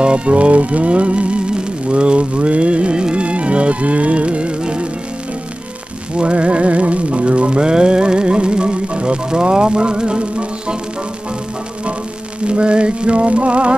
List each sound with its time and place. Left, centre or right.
0.0 s music: right
6.1 s music: right
12.4 s music: right